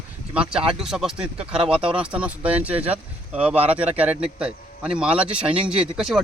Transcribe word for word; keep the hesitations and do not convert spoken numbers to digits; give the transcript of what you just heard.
की मागच्या आठ दिवसापासून इतकं खराब वातावरण असताना सुद्धा यांच्या याच्यात अं, बारा तेरा कॅरेट निघत आहे आणि मालाची शायनिंग जी आहे ती कशी वाटते?